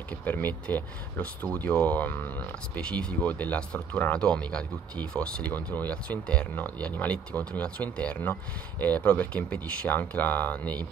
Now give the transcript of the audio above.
Che permette lo studio specifico della struttura anatomica di tutti i fossili contenuti al suo interno, di animaletti contenuti al suo interno, proprio perché impedisce anche in